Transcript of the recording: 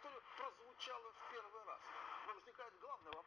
Историю прозвучала в первый раз. Но возникает главный вопрос.